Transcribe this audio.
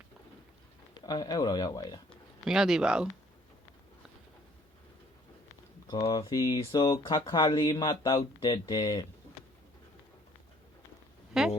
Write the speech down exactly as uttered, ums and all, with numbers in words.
အဲအဲ့ဟိုတော့ရောက်သွားပြီလား။ မရောက်သေးပါဘူး။ ကော်ဖီဆိုခါခါလေးမှသောက်တတ်တဲ့ ဟဲ့။